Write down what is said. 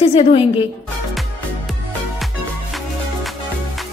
से धोएंगे।